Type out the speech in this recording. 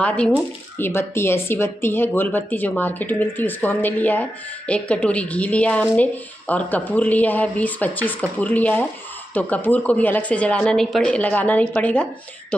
दी हूँ। ये बत्ती ऐसी बत्ती है, गोल बत्ती जो मार्केट में मिलती है, उसको हमने लिया है। एक कटोरी घी लिया है हमने और कपूर लिया है, 20-25 कपूर लिया है। तो कपूर को भी अलग से जलाना नहीं पड़े, लगाना नहीं पड़ेगा। तो।